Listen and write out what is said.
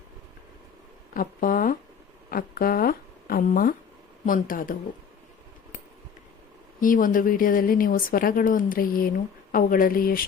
ಅಪ್ಪ, ಅಕ್ಕ, ಅಮ್ಮ ಮುಂತಾದವು. ಈ ಒಂದು ವಿಡಿಯೋದಲ್ಲಿ ನೀವು ಸ್ವರಗಳು ಅಂದರೆ ಏನು, ಅವುಗಳಲ್ಲಿ ಎಷ್ಟು.